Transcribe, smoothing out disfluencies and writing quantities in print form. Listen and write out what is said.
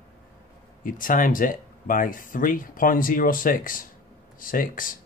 You times it by 3.066.